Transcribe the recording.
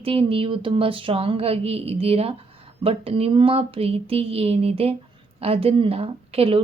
ನೀವು ತುಂಬ ಸ್ಟ್ರಾಂಗಾಗಿ ಇದ್ದೀರಾ. ಬಟ್ ನಿಮ್ಮ ಪ್ರೀತಿ ಏನಿದೆ ಅದನ್ನು ಕೆಲವರು.